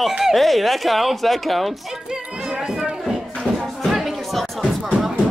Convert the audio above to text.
Hey, that counts, that counts. Trying to make yourself sound smart.